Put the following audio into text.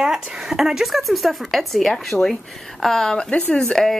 And I just got some stuff from Etsy, actually. This is a